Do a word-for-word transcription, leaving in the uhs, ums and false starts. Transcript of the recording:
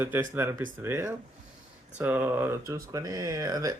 వచ్చేసింది అనిపిస్తుంది. సో చూసుకొని అదే.